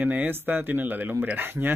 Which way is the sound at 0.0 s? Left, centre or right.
Right.